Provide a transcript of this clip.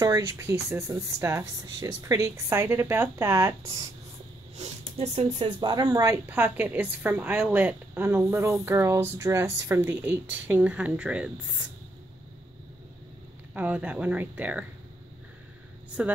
Storage pieces and stuff. So she was pretty excited about that. This one says bottom right pocket is from eyelet on a little girl's dress from the 1800s. Oh, that one right there. So